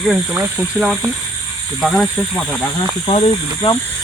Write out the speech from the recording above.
তোমরা শুনছিলাম আর কি বাগানের শেষ মাথায় দেখলাম।